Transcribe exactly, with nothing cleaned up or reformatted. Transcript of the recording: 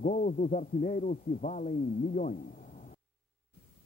Gols dos artilheiros que valem milhões.